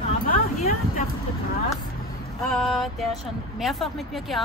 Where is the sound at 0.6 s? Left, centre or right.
Left.